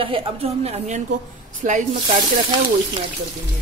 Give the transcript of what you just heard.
है। अब जो हमने अनियन को स्लाइस में काट के रखा है वो इसमें ऐड कर देंगे।